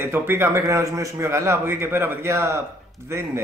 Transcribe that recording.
Το πήγα μέχρι ένα σημείο καλά, από εκεί και πέρα, παιδιά, δεν.